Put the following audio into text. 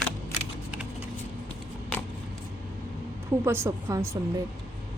ผู้ประสบความสำเร็จ